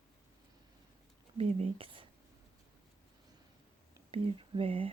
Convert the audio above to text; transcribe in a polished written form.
1x, 1V.